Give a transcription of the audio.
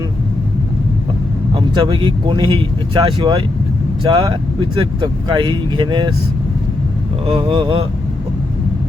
आमच्यापैकी कोणीही चहाशिवाय, चहा व्यतिरिक्त काही घेण्यास.